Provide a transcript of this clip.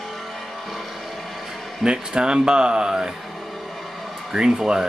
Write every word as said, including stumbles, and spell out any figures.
Next time by. Green flag.